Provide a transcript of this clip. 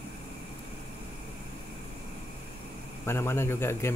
Mana-mana juga game.